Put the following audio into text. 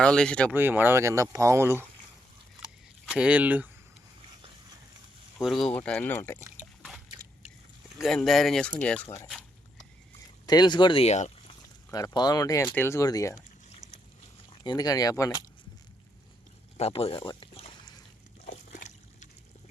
మడవలు తీసేటప్పుడు ఈ మడవల కింద పాములు, తేళ్ళు, పురుగు పుట్ట అన్నీ ఉంటాయి. కానీ ధైర్యం చేసుకొని చేసుకోవాలి. తెలిసి కూడా తీయాలి. అక్కడ పాములు ఉంటే తెలిసి కూడా తీయాలి. ఎందుకని చెప్పండి, తప్పదు కాబట్టి.